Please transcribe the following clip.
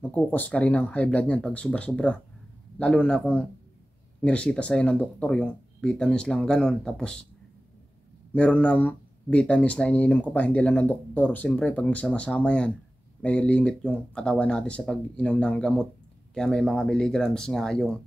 Magku-cause ka rin ng high blood niyan pag sobra-sobra. Lalo na kung niresita sa'yo ng doktor yung vitamins lang ganon, tapos meron na vitamins na iniinom ko pa, hindi alam ng doktor. Siyempre pag nagsama-sama yan, may limit yung katawan natin sa pag-inom ng gamot. Kaya may mga milligrams nga yung